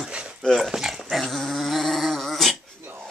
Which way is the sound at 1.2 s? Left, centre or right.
Centre.